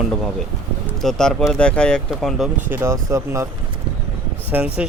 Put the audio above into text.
Condom হবে। তো তারপরে দেখাই একটা কন্ডম, সেটা হচ্ছে আপনার।